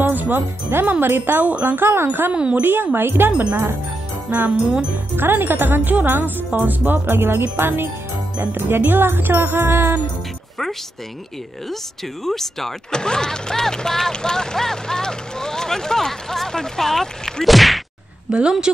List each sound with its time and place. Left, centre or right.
0.0 s speech: right
1.0 s music: right
2.3 s speech: centre
2.6 s music: right
4.3 s speech: right
7.5 s music: right
12.3 s speech: centre
18.3 s speech: centre